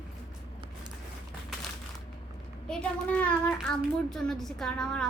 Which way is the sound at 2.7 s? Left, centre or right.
Centre.